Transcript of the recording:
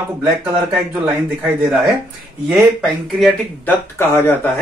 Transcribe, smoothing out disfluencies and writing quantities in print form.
आपको black colour का एक जो लाइन दिखाई दे रहा है, ये पैंक्रियाटिक डक्ट कहा जाता है।